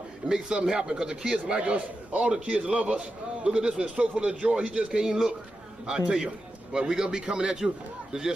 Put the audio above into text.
And make something happen, because the kids like us. All the kids love us. Look at this one, it's so full of joy, he just can't even look. I tell you. But we're going to be coming at you. So just